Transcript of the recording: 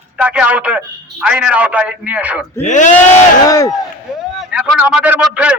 তাকে আইনের আওতায় নিয়ে আসুন। এখন আমাদের মধ্যে।